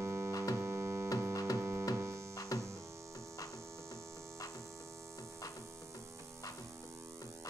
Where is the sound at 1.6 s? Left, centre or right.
Right.